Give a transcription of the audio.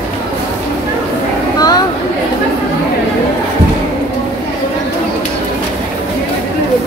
हाँ।